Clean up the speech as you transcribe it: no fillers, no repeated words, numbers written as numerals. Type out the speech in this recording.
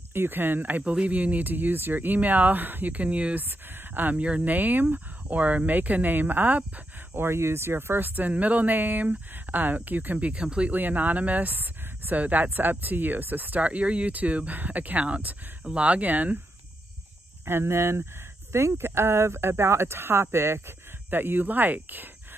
You can, I believe you need to use your email. You can use your name or make a name up or use your first and middle name. You can be completely anonymous. So that's up to you. So start your YouTube account, log in, and then think of about a topic that you like.